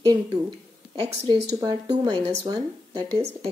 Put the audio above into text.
Into x raised to power 2 minus 1, that is